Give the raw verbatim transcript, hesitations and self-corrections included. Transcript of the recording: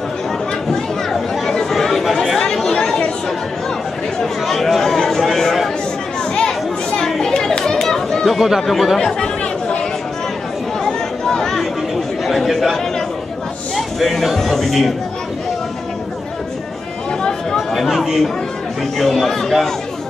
Πιο κοντά, πιο κοντά. Αυτή η πλακέτα δεν είναι προσωπική. Ανήκει δικαιωματικά.